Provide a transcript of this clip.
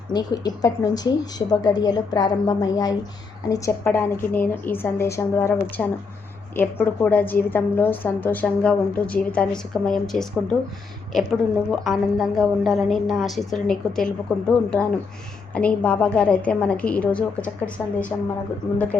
నీకు ఇప్పటి నుంచి శుభ గడియలు ప్రారంభమయ్యాయి అని చెప్పడానికి నేను ఈ సందేశం ద్వారా వచ్చాను. ఎప్పుడు కూడా జీవితంలో సంతోషంగా ఉంటూ జీవితాన్ని సుఖమయం చేసుకుంటూ ఎప్పుడు నువ్వు ఆనందంగా ఉండాలని నా ఆశీస్సులు నీకు తెలుపుకుంటూ ఉంటాను అని బాబాగారు అయితే మనకి ఈరోజు ఒక చక్కటి సందేశం మనకు ముందుకు.